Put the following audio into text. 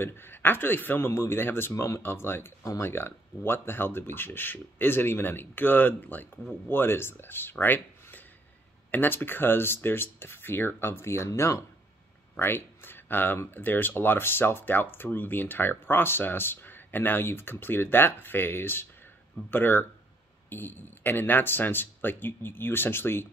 After they film a movie, they have this moment of like, oh my God, what the hell did we just shoot? Is it even any good? Like, what is this, right? And that's because there's the fear of the unknown, right? There's a lot of self-doubt through the entire process, and now you've completed that phase, and in that sense, like you essentially